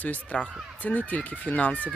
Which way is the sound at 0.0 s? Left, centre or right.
Left.